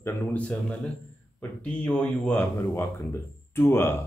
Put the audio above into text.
രണ്ടും കൂടി ചേർന്നാൽ ഇപ്പോൾ TOUR എന്നൊരു വാക്കുണ്ട്, ടുവ.